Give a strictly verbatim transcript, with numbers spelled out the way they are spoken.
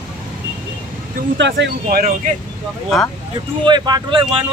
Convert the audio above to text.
त्यो उता चाहिँ उ भएर हो कि यो टु वे बाटोलाई वान।